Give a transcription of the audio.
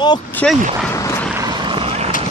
Ok.